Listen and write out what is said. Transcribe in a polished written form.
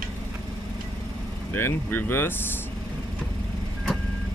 Then reverse.